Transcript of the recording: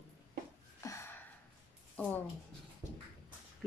Oh.